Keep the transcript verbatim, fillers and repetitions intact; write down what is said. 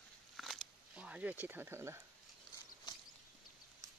哇，热气腾腾的。